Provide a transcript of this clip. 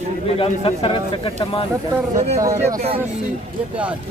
बीघा में 70 से कट्टा मान। 70, 70, 80।